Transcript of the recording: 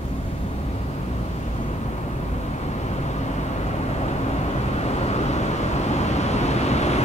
(no speech)